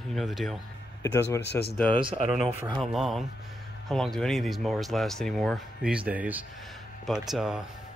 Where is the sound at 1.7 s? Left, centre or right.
Centre.